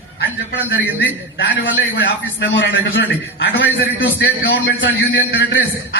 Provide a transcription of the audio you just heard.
అని చెప్పడం జరిగింది. దానివల్ల ఇగో ఆఫీస్ మెమోరాండం ఇక్కడ చూడండి, advisory to state governments and union territories.